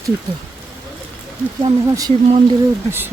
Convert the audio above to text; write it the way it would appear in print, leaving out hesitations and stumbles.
আমি এখন শিব মন্দিরের উদ্দেশ্যে।